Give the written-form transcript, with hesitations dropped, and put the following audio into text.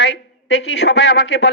দেখি সবাই আমাকে বলে।